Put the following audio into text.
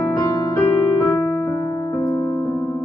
(no speech)